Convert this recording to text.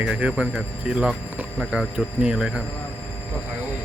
ก็คือเพิ่นก็ที่ล็อกแล้วก็จุดนี้เลยครับ